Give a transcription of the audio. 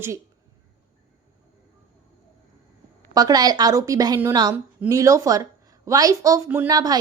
પકડાયેલ આરોપી બહેનનું નામ Nilofer, wife of Munnabhai.